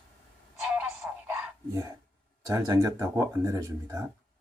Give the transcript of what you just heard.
잠겼습니다. 예, 잘 잠겼다고 안내를 해줍니다.